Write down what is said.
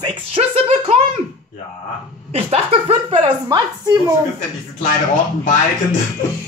6 Schüsse bekommen? Ja. Ich dachte, 5 wäre das Maximum. Wozu gibt's denn diese kleinen roten Balken?